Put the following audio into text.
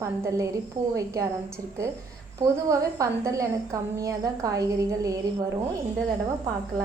பந்தல் ஏறி பூ வைக்க ஆரம்பிச்சிருக்கு. பொதுவாகவே பந்தல் எனக்கு கம்மியாக தான் காய்கறிகள் ஏறி வரும். இந்த தடவை பார்க்கலாம்.